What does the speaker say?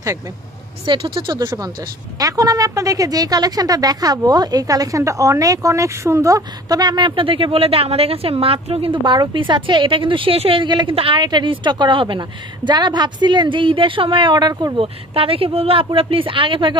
থাকবে। সেট হচ্ছে 1450। এখন আমি আপনাদেরকে যেই কালেকশনটা দেখাবো, এই কালেকশনটা অনেক অনেক সুন্দর। তবে আমি আপনাদেরকে বলে দিই, আমাদের কাছে মাত্র কিন্তু 12 পিস আছে। এটা কিন্তু শেষ হয়ে গেলে কিন্তু আর এটা রিস্টক করা হবে না। যারা ভাবছিলেন যে ঈদের সময় অর্ডার করব, তাদেরকে বলবো আপুরা প্লিজ আগে ভাগে।